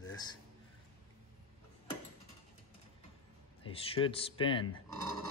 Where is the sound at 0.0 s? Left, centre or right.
Centre.